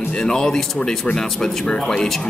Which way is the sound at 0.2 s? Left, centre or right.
Centre.